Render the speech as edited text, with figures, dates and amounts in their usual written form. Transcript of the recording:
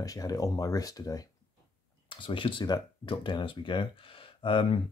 Actually had it on my wrist today, so we should see that drop down as we go.